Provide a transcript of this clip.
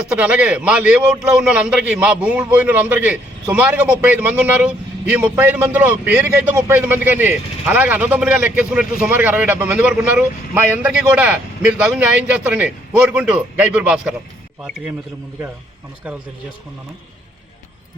అలాగే మా లేఅవుట్లో ఉన్న వాళ్ళందరికీ, మా భూములు పోయిన వాళ్ళందరికీ సుమారుగా 35 మంది ఉన్నారు. ఈ 35 మందిలో పేరుకైతే 35 మంది కానీ అలాగే అన్నదమ్ములుగా లెక్కేసుకున్నట్టు సుమారుగా 60-70 మంది వరకు ఉన్నారు. మా అందరికీ కూడా మీరు తగు న్యాయం చేస్తారని కోరుకుంటూ గైపూర్ భాస్కర్. పాత్రికేయ మిత్రుల ముందుగా నమస్కారాలు తెలియజేసుకున్నాను.